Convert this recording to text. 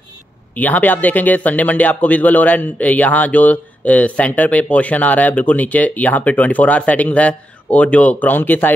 यहाँ पे आप देखेंगे संडे मंडे आपको विजिबल हो रहा है। यहाँ जो सेंटर पे पोर्शन आ रहा है बिल्कुल नीचे, यहाँ पे 24 our settings है और जो क्राउन की साइड।